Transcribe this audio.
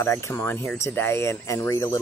I'd come on here today and read a little.